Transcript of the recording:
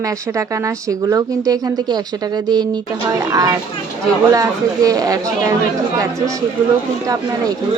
100 টাকা না, সেগুলোও কিন্তু এখান থেকে 100 টাকা দিয়ে নিতে হয়। আর যেগুলো আছে যে 100 টাকা ঠিক আছে, সেগুলোও কিন্তু আপনারা এখান।